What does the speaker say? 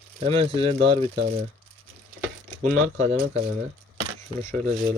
Hemen size dar bir tane. Bunlar kademe kademe. Şunu şöyle.